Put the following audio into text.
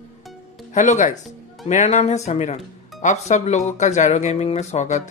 Hello guys, मेरा नाम है समीरन। आप सब लोगों का जायरो गेमिंग में स्वागत।